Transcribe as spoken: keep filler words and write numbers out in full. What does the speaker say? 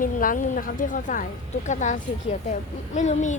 มีร้านหนึ่งนะครับที่เขาขายตุ๊กตาสีเขียวแต่ไม่รู้มี